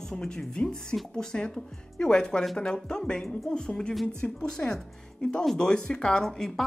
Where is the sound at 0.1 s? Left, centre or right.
Centre.